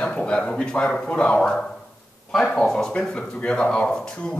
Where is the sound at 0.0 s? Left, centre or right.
Centre.